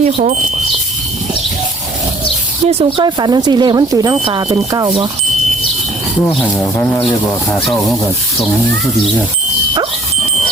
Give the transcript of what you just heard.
46นี่สูเคยฝันจังซี่เลขมันตีลังกาเป็นเก้าบ่ ก็หันกับพันว่าเรียกว่าขาเก้ามันก็ตรงนี้พอดีเนี่ย เอ้า